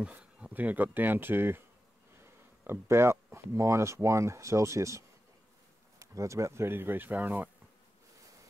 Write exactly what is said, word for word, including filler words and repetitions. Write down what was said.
I think I got down to about minus one Celsius. That's about thirty degrees Fahrenheit.